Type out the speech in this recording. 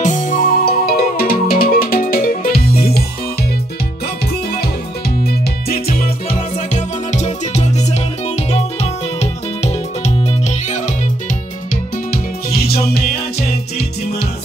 Kapkugo, Didmus Barasa Governor 2027 Bungoma. Kichome achek Didmus.